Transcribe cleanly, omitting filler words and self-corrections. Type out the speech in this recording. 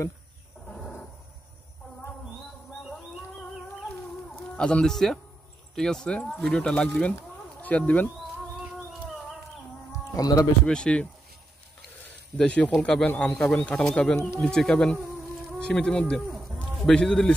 আজান দিচ্ছে, ঠিক আছে। ভিডিওটা লাইক দিবেন, শেয়ার দিবেন। আপনারা বেশি বেশি দেশীয় ফল খাবেন, আম খাবেন, কাঁঠাল খাবেন, লিচি খাবেন, সীমিতের মধ্যে। বেশি যদি লিচি।